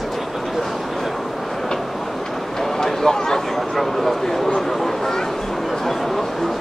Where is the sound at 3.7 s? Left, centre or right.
Centre.